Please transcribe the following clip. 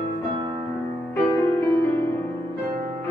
(no speech)